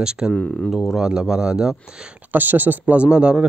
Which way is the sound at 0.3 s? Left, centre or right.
Left.